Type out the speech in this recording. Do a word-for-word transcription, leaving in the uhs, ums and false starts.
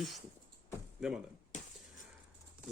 Штук. Йдемо далі.